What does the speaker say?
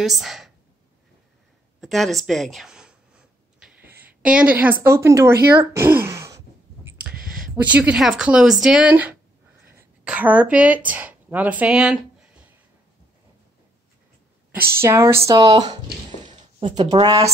But that is big. And it has open door here, which you could have closed in. Carpet, not a fan. A shower stall with the brass.